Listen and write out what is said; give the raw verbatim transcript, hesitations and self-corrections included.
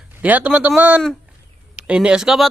Lihat teman-teman, ini eskavator.